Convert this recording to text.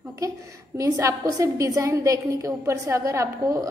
okay, means आपको सिर्फ design देखने के ऊपर से अगर आपको